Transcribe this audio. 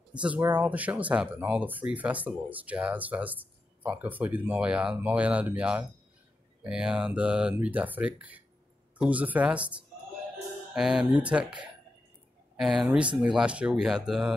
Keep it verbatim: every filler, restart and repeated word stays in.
This is where all the shows happen, all the free festivals, Jazz Fest, Francophonie de Montréal, Montréal en Lumière, and uh, Nuit d'Afrique, Pouzza Fest, and Mutek. And recently, last year, we had the